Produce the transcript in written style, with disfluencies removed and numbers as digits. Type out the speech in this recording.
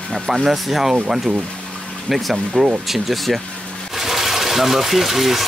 My partner see how I want to make some grow or changes here. Number 5 is